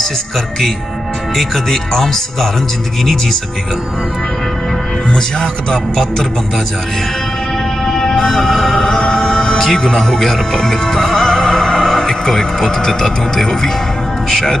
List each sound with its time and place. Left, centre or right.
1.3 s speech: centre
5.1 s speech: left
7.8 s music: centre
8.4 s speech: centre
9.1 s music: left
12.1 s speech: centre